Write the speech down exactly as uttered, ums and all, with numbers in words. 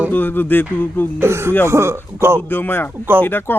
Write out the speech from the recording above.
একটু দে, একটু একটু দুধ দুইয়া কও। দুধ দেও মায়া। কও। এটা।